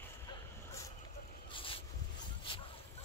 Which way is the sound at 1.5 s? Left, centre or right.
Left.